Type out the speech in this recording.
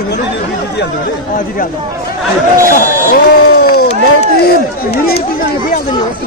जितिहाल्छ। ओ 9-3।